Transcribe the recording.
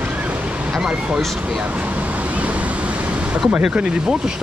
Einmal feucht werden. Na, guck mal, hier können die die Boote